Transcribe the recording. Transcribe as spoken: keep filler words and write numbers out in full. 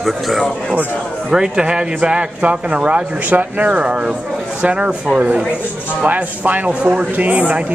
But uh, Well, it's great to have you back talking to Roger Suttner, our center for the last Final Four team, nineteen.